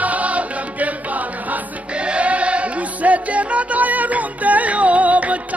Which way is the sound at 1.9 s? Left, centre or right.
Right.